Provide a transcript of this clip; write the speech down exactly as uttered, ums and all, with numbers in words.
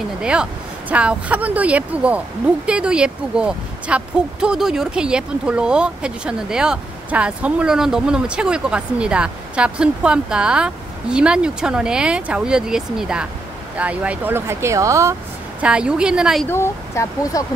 있는데요. 자, 화분도 예쁘고 목대도 예쁘고, 자, 복토도 이렇게 예쁜 돌로 해주셨는데요. 자, 선물로는 너무너무 최고일 것 같습니다. 자, 분 포함가 이만 육천 원에 자, 올려드리겠습니다. 자, 이 아이 또 얼른 갈게요. 자, 여기 있는 아이도 자, 보석.